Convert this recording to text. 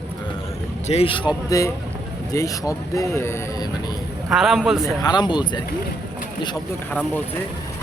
যেই শব্দে মানে হারাম বলছে। মানে হারাম বলছে আর কি, যে শব্দকে হারাম বলছে।